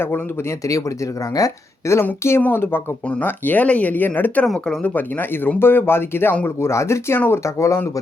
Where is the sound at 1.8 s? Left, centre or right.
Left.